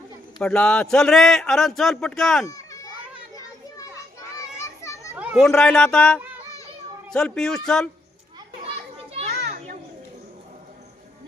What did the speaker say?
पडला. चल रे अरण, चल पटकन. कोण राहिला आता? चल पियुष, चल.